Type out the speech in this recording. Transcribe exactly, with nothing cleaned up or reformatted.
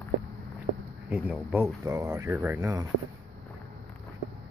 Ain't no boat though out here right now.